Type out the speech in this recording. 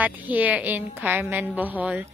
Here in Carmen, Bohol.